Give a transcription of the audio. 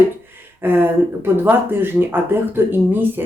По 2 тижні, а дехто і місяць.